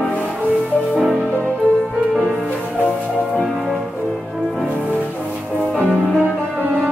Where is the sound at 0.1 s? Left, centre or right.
Left.